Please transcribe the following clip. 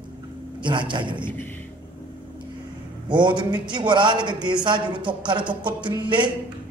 Jiraachaa jira jechuudha. Mootummichi waraana gaggeessaa jiru kana tokkotti illee.